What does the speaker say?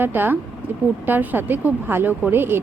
পুরটার সাথে খুব ভালো করে।